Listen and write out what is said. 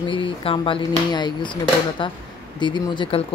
मेरी काम वाली नहीं आएगी, उसने बोला था दीदी मुझे कल को।